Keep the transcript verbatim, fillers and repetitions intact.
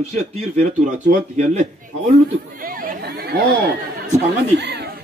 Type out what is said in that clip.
Hriat tir ve na turah chuan ti hian le a awl lutuk. Aw chhang ani.